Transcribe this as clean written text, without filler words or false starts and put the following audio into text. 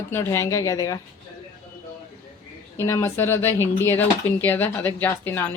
ನೋಡ್ರಿ ಹೆಂಗಾಗ್ಯದ ಈಗ. ಇನ್ನು ಮೊಸರದ, ಹಿಂಡಿ ಅದ, ಉಪ್ಪಿನಕಾಯಿ ಅದ, ಅದಕ್ಕೆ ಜಾಸ್ತಿ ನಾನು.